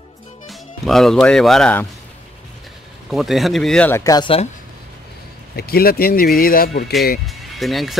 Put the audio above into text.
Bueno, los voy a llevar a cómo tenían dividida la casa. Aquí la tienen dividida porque tenían que